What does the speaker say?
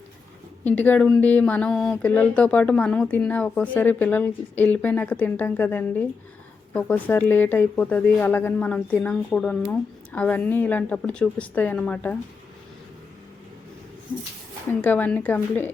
ఇంటికాడ ఉండి మనం పిల్లలతో పాటు మనము తిన్నా ఒక్కోసారి పిల్లలు వెళ్ళిపోయినాక తింటాం కదండి, ఒక్కోసారి లేట్ అయిపోతుంది. అలాగని మనం తినం కూడాను. అవన్నీ ఇలాంటప్పుడు చూపిస్తాయి అన్నమాట. ఇంకా అవన్నీ కంప్లీట్.